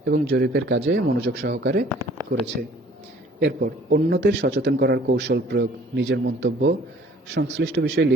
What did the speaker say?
এবং জরিপের কাজে মনোযোগ সহকারে করেছে। এরপর অন্যদের সচেতন করার কৌশল প্রয়োগ, নিজের মন্তব্য সংশ্লিষ্ট বিষয়ে।